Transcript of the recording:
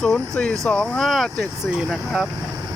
042574 นะครับ